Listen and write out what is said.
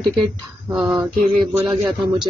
Ticket के लिए बोला गया था मुझे।